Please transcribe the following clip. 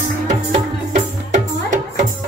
और।